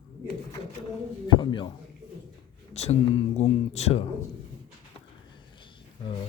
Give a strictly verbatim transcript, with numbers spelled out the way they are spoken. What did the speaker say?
표묘, 천궁처. 어,